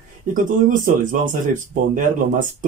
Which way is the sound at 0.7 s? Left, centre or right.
Right.